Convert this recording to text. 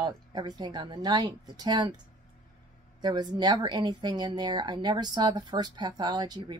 Everything on the 9th, the 10th. There was never anything in there. I never saw the first pathology report.